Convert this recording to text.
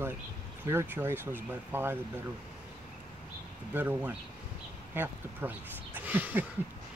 But ClearChoice was by far the better one. Half the price.